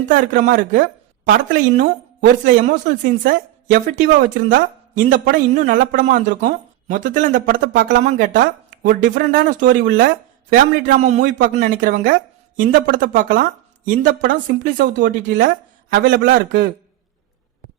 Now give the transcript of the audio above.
இருக்கிற மாதிரி இருக்கு. படத்துல இன்னும் ஒரு சில எமோஷனல் சீன்ஸை எஃபெக்டிவா வச்சிருந்தா இந்த படம் இன்னும் நல்ல படமா வந்திருக்கும். மொத்தத்தில் இந்த படத்தை பார்க்கலாமான்னு கேட்டா ஒரு டிஃப்ரெண்டான ஸ்டோரி உள்ள family drama movie பார்க்கணும்னு நினைக்கிறவங்க இந்த படத்தை பார்க்கலாம். இந்த படம் சிம்பிளி சவுத் ஓடிடியில் அவைலபிளா இருக்கு.